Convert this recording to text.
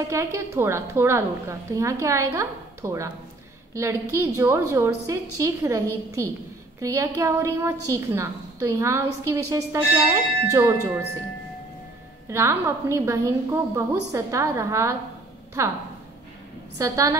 क्या है कि थोड़ा थोड़ा लुढ़का, तो यहाँ क्या आएगा? थोड़ा। लड़की जोर जोर से चीख रही थी, क्रिया क्या हो रही है वहाँ? चीखना, तो यहाँ इसकी विशेषता क्या है? जोर जोर से। राम अपनी बहन को बहुत सता रहा था। सताना।